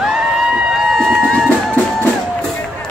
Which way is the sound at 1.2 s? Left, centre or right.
Centre.